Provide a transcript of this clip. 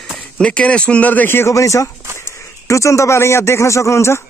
निकै नै सुन्दर देखिएको पनि छ। टुचन तपाईँहरूले यहाँ देख्न सक्नुहुन्छ।